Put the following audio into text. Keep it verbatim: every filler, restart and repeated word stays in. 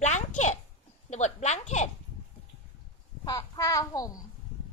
Blanket. The word blanket. ผ้าผ้าห่ม.